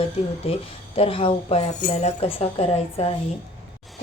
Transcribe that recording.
होते. तर हा उपाय आपल्याला कसा करायचा आहे?